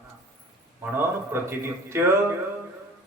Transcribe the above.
म्हणून प्रतिनित्य.